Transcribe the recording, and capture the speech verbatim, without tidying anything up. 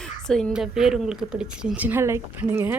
So இந்த பேர் உங்களுக்கு பிடிச்சிருந்துச்சின்னா லைக் பண்ணுங்கள்.